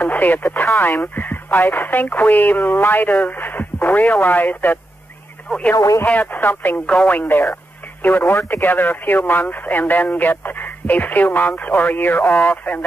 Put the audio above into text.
At the time, I think we might have realized that, you know, we had something going there. You would work together a few months and then get a few months or a year off, and